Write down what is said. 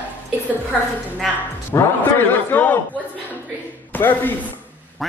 It's the perfect amount. Round 3, let's go! What's round 3? Burpees.